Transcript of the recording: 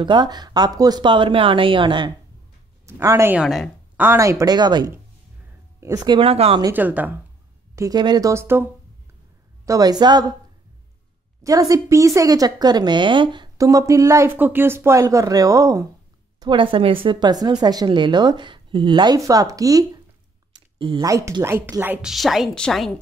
का आपको उस पावर में आना ही आना है, आना ही आना है, आना ही पड़ेगा भाई, इसके बिना काम नहीं चलता। ठीक है मेरे दोस्तों, तो भाई साहब जरा सी पीसे के चक्कर में तुम अपनी लाइफ को क्यों स्पॉइल कर रहे हो? थोड़ा सा मेरे से पर्सनल सेशन ले लो, लाइफ आपकी light light light shine shine.